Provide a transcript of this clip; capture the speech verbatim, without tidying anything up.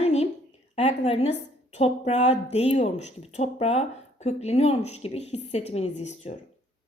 Yani ayaklarınız toprağa değiyormuş gibi, toprağa kökleniyormuş gibi hissetmenizi istiyorum.